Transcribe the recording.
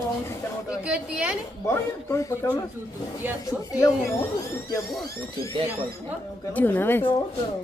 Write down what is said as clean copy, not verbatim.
¿Y qué tiene? Vaya, entonces, ¿por qué hablas? Chuteamos nosotros, chuteamos. De una vez.